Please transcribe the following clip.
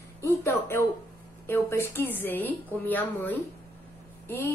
Então, eu pesquisei com minha mãe e